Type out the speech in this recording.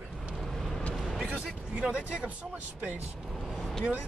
Because they take up so much space. You know,